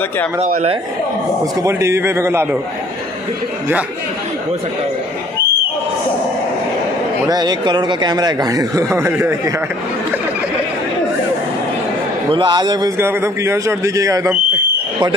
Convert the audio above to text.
Camera वाला है, उसको बोल टीवी पे मेरे को ला दो। जा। बोल सकता हूँ। बोला 1 करोड़ का कैमरा है गाड़ी। क्या बोला, आ जाए, फिर उसका एकदम क्लियर शॉट दिखेगा एकदम।